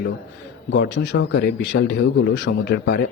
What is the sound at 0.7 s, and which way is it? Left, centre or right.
Speech, left.